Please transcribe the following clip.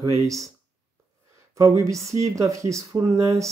Grace. For we received of his fullness